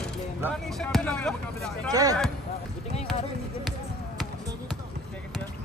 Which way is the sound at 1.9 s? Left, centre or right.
Centre.